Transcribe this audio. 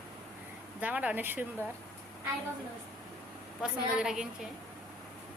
জামাটা অনেক সুন্দর, পছন্দ করে কিনছে।